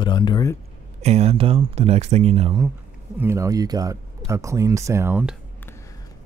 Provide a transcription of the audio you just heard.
Under it, and the next thing you know, you got a clean sound.